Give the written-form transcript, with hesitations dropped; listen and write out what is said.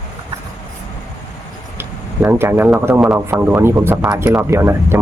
หลังจากนั้นเราก็ต้องมาลองฟังดูอันนี้ผมสปาแค่รอบเดียวนะยัง